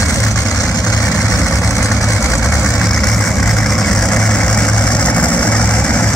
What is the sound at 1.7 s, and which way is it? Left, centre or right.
Vehicle, left.